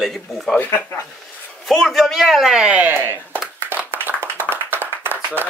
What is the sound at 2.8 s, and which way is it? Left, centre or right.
Speech, right.